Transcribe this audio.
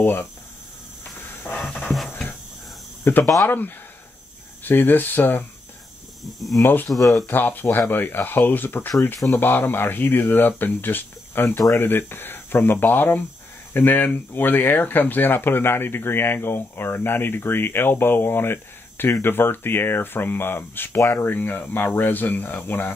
Up. At the bottom, see this, most of the tops will have a hose that protrudes from the bottom. I heated it up and just unthreaded it from the bottom. And then where the air comes in, I put a 90-degree angle or a 90-degree elbow on it to divert the air from splattering my resin when I